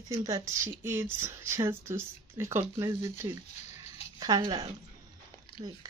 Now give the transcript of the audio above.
Thing that she eats, she has to recognize it with color. Like.